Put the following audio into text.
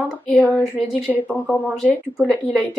Et je lui ai dit que j'avais pas encore mangé. Du coup là, il a été